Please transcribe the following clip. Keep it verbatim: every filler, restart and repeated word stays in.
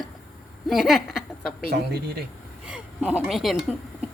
สปริง ส่องดีๆดิ มองไม่เห็น